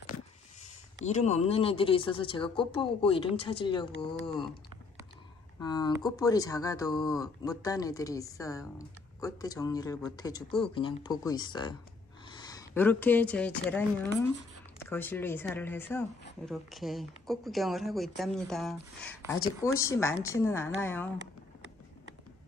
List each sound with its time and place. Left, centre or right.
1.0 s speech: left
5.6 s speech: centre